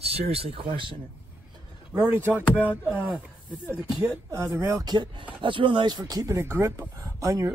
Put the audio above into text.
Seriously question it. We already talked about the kit, the rail kit. That's real nice for keeping a grip on your.